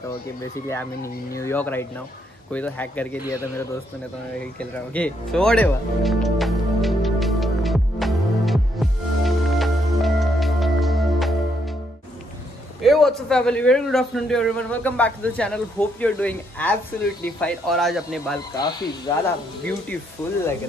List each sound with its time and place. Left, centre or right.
0.7 s speech: centre
4.6 s music: centre
12.8 s a man's voice: centre
18.6 s speech: centre